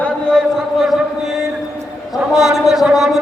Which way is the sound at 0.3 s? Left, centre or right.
Centre.